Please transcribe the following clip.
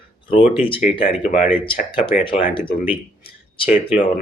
రోటీ చేయటానికి వాడే చెక్కపేట లాంటిది ఉంది. చేతిలో ఉన్న.